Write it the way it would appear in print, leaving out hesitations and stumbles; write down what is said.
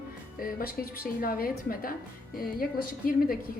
Başka hiçbir şey ilave etmeden yaklaşık 20 dakika.